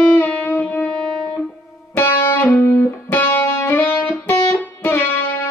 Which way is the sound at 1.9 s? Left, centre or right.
Left.